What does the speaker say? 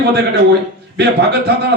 વધે ઘટે હોય, બે ભાગ જ થતા.